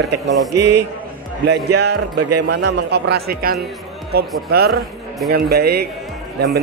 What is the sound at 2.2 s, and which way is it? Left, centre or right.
Speech, right.